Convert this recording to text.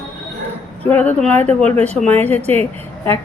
কী বলতো, তোমরা হয়তো বলবে সময় এসেছে।